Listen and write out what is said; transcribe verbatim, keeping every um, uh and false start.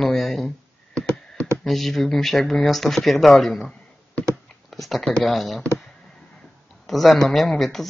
I nie zdziwiłbym się, jakby mi ostro wpierdolił, no. To jest taka gra, nie? To ze mną, ja mówię, to.